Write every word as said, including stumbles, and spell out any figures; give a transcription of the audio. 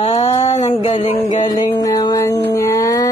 Ang galing-galing naman niya.